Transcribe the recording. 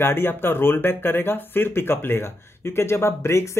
गाड़ी आपका roll back करेगा, फिर पिकअप लेगा। क्योंकि जब आप ब्रेक से